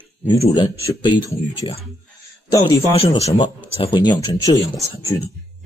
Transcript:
女主人是悲痛欲绝啊！到底发生了什么才会酿成这样的惨剧呢？